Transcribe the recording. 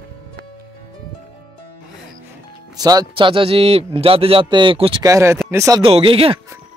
चाचा जी जाते जाते कुछ कह रहे थे, निशब्द हो गए क्या?